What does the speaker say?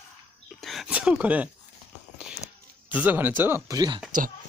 走，快点，走走，快点走了，不许看，走。